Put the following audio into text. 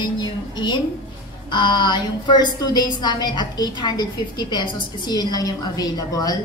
Yung inn. Yung first 2 days namin at 850 pesos kasi yun lang yung available.